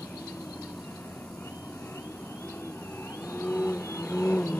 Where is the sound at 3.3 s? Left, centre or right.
Left.